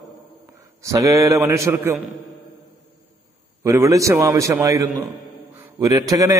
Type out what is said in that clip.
സകല മനുഷ്യർക്കും ഒരു വെളിച്ചം ആവശ്യമായിരുന്നു, ഒരു രക്ഷകനെ.